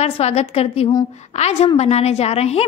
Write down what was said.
स्वागत करती हूँ। आज हम बनाने जा रहे हैं।